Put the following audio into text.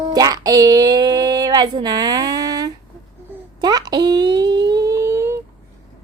จ๊ะเอ วาสนา จ๊ะเอ